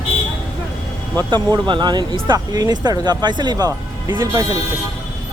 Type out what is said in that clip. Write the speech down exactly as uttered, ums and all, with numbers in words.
మొత్తం మూడు బండ్లు. ఆ, నేను ఇస్తా, ఈయన ఇస్తాడు. ఇక పైసలు ఇవ్వవా? డీజిల్ పైసలు ఇచ్చేసి.